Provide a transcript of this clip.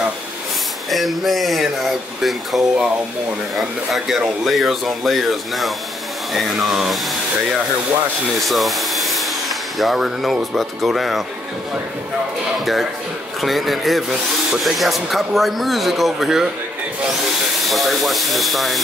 And man, I've been cold all morning. I got on layers on layers now. And they out here watching it, so y'all already know what's about to go down. Got Clint and Evan, but they got some copyright music over here. But they watching this thing.